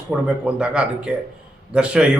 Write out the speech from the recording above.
ಕೊಡಬೇಕು ಅಂದಾಗ ಅದಕ್ಕೆ ದರ್ಶನ್.